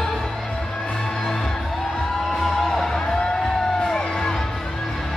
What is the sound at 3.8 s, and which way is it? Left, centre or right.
Music, left.